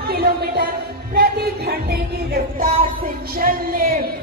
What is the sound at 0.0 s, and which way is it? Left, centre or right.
Music, right.